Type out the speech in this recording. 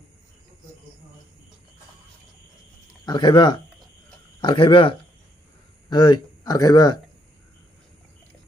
আর খাইবা? আর খাইবা? এই, আর খাইবা?